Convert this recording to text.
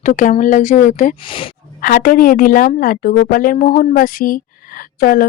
তো কেমন লাগছে দেখতে? হাতে দিয়ে দিলাম লাড্ডু গোপালের মোহনবাঁশি। চলো।